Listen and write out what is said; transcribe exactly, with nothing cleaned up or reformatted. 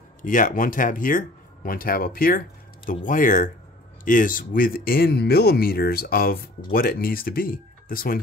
You got one tab here, one tab up here. The wire is within millimeters of what it needs to be. This one